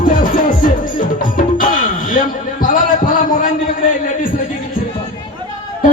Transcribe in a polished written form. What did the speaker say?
আসছে আসছে, পালারে পালা মরাইন দিবে রে, লেডিস লেগে গেছে।